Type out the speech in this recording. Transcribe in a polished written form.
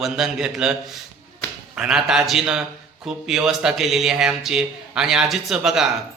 वंदन घेतलं आणि आता आजीनं खूप व्यवस्था केलेली आहे आमची. आणि आजीचं बघा.